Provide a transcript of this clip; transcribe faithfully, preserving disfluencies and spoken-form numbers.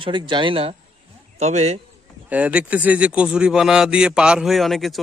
সঠিক জানি না, তবে দেখতেছি যে কচুরিপানা দিয়ে পার হয়ে অনেকে।